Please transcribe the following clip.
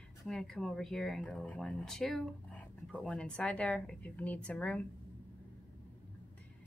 I'm going to come over here and go 1, 2, and put one inside there if you need some room.